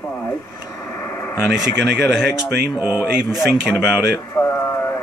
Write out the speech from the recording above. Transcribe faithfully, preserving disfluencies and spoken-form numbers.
And if you're going to get a hex beam or even thinking about it,